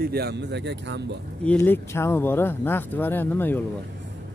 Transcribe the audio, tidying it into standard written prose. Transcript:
Deyapmiz aka, kam bor. 50 kami bor, a? Naqd variant nima yo'li bor?